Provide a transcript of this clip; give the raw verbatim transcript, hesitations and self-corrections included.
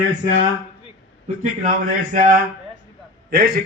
Ritvik నామధేయస్య. Jayashree.